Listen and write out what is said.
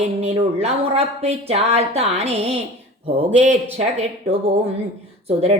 എന്നിലുള്ള മുറപ്പിച്ചാൽ താനേ ഭോഗേച്ഛ കെട്ടുപോം. സുദൃഢ.